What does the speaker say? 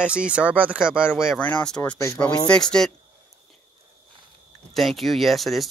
Sorry about the cut, by the way. I ran out of storage space, but we fixed it. Thank you. Yes, it is.